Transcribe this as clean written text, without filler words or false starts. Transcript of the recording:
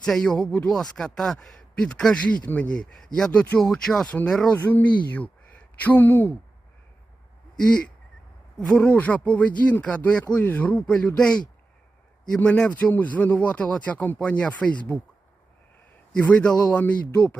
Його, будь ласка, та підкажіть мені. Я до цього часу не розумію, чому і ворожа поведінка до якоїсь групи людей, і мене в цьому звинуватила ця компанія Facebook. І видалила мій допис.